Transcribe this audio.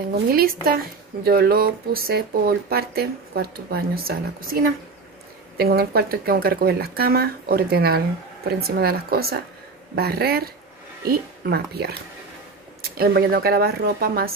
Tengo mi lista, yo lo puse por parte: cuarto, baño, sala, cocina. Tengo en el cuarto que tengo que recoger las camas, ordenar por encima de las cosas, barrer y mapear. En el baño tengo que lavar ropa más.